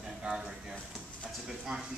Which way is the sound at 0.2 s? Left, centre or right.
Right.